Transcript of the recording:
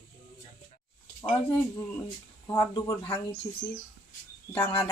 ওই যে ঘর দুপুর ভাঙিয়েছি, ডাঙা।